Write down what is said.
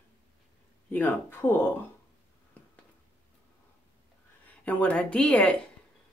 You're going to pull. And what I did